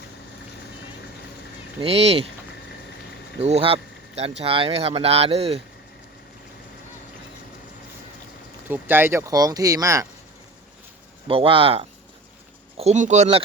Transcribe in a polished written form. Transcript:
นี่ ดูครับจานชายไม่ธรรมดาเด้อ ถูกใจเจ้าของที่มาก บอกว่า คุ้มเกินรา